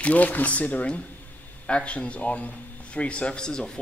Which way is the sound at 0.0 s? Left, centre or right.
Left.